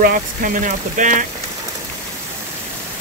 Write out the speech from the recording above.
Rocks coming out the back.